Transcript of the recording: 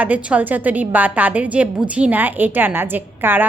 তাদের ছলচাতুরি বা তাদের যে বুঝি না এটা না যে কারা।